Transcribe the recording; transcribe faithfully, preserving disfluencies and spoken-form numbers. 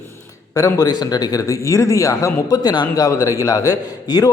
பெரம்பூரை சென்றடைகிறது. இறுதியாக முப்பத்தி நான்காவது ரயிலாக ஈரோடு.